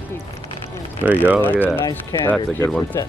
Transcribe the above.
There you go. Look at that. Nice cat. That's a good one.